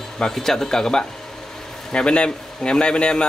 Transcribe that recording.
Và kính chào tất cả các bạn. Ngày hôm nay bên em.